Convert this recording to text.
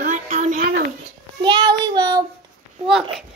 Not an adult. Yeah, we will. Look.